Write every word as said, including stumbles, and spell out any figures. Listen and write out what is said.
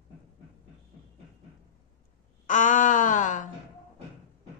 A.